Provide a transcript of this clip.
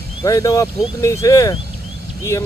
કઈ દવા ફૂગની છે એ.